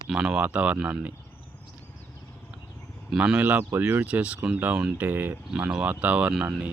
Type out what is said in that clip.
మన వాతావరణాన్ని. మనం ఇలా పొల్యూట్ చేసుకుంటూ ఉంటే మన వాతావరణాన్ని.